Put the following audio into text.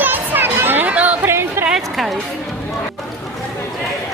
હું તો French fry જ ખાવીશ.